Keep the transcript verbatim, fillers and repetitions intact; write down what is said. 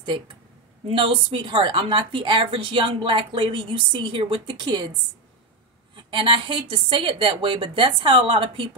No, sweetheart, I'm not the average young black lady you see here with the kids. And I hate to say it that way, but that's how a lot of people